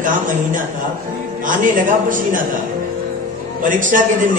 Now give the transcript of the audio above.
का महीना था, आने लगा पसीना था। परीक्षा के दिन।